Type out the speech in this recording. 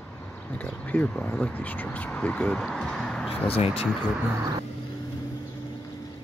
I got a Peterbilt. I like these trucks, they're pretty good. 2018 Peterbilt.